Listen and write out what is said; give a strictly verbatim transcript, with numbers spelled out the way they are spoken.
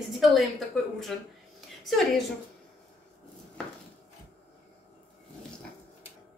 Сделаем такой ужин. Все режу.